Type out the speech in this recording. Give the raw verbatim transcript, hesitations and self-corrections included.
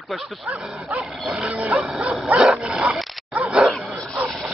Yaklaştır.